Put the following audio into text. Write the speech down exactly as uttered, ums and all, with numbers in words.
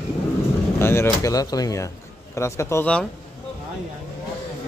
Tonirovkalar qilingan. Kraska tozami?